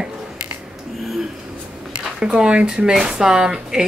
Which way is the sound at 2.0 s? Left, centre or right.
Centre.